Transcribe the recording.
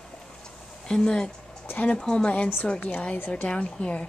And the Ctenopoma ansorgii are down here.